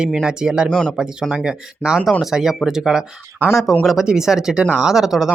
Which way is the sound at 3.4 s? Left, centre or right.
Right.